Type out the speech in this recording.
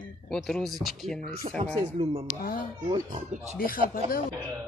Вот розочки я нарисовала. Бехабада.